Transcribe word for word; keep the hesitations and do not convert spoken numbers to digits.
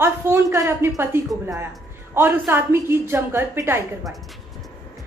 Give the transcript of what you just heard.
और फोन कर अपने पति को बुलाया और उस आदमी की जमकर पिटाई करवाई।